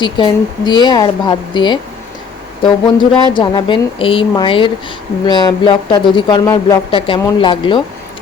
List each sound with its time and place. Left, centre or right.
0.0 s speech: centre